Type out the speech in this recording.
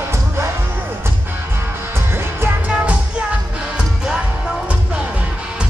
Ain't got no gun, ain't got no name.